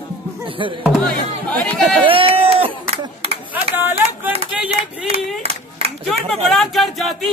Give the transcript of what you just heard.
अदालत बन के ये भी जुर्म बड़ा कर जाती।